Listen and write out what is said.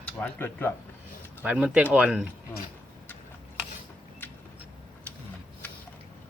หวานจวด หวานมันเตียงอ่อน ๆอืม